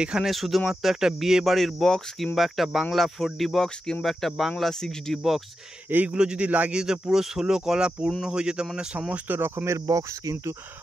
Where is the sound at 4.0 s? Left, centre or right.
Centre.